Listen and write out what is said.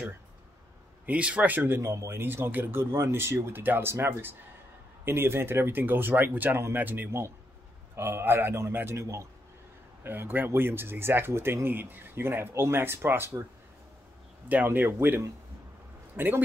He's fresher than normal, and he's going to get a good run this year with the Dallas Mavericks in the event that everything goes right, which I don't imagine it won't. I don't imagine it won't. Grant Williams is exactly what they need. You're going to have Omax Prosper down there with him, and they're going to be